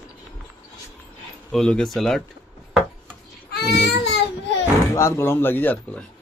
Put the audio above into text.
ও লগে স্যালাড। আত গরম লাগি যায়, আত গরম।